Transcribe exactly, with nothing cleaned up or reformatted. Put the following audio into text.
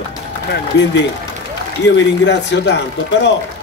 Quindi io vi ringrazio tanto, però.